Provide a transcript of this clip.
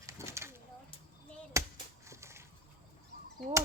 ขี่รถเล่น โอ้